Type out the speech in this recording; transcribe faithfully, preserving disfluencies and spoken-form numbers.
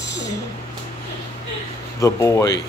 The boy.